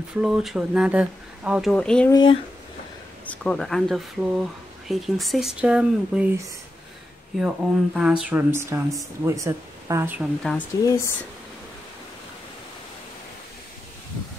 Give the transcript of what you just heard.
Floor to another outdoor area. It's got the underfloor heating system with your own bathrooms with a bathroom downstairs.